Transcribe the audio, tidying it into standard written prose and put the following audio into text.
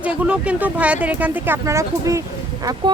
যেগুলো কিন্তু ভাইয়াদের এখান থেকে আপনারা খুবই কম।